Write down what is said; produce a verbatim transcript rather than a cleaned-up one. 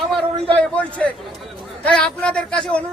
আমার হৃদয়ে বইছে। তাই আপনাদের কাছে অনুরোধ।